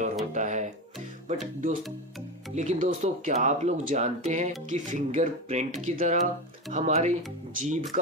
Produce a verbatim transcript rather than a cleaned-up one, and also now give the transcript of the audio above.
होता है। बट दोस्त लेकिन दोस्तों क्या आप लोग जानते हैं कि फिंगरप्रिंट की तरह हमारी जीभ का।